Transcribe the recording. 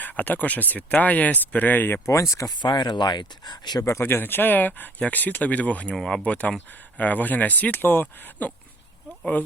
А також ось вітає спірея японська Firelight, що в перекладі означає як світло від вогню, або там вогняне світло. Ну,